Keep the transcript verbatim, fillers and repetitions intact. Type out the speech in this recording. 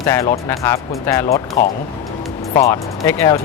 แจรถนะครับกุญแจรถของ Ford เอ็กซ์ แอล